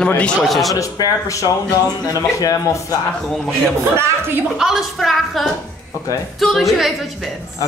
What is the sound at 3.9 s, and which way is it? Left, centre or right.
Speech, right.